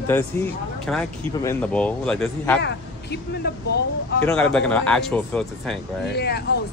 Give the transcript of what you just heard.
Can I keep him in the bowl? Like, does he have? Yeah, keep him in the bowl. He don't got to be like in an actual filter tank, right? Yeah. Oh,